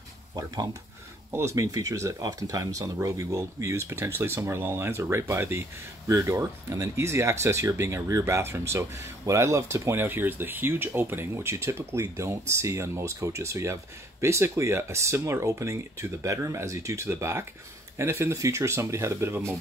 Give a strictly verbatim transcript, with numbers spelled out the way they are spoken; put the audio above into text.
Water pump, all those main features that oftentimes on the road we will use potentially somewhere along the lines are right by the rear door. And then easy access here being a rear bathroom. So what I love to point out here is the huge opening, which you typically don't see on most coaches. So you have basically a, a similar opening to the bedroom as you do to the back. And if in the future somebody had a bit of a mobility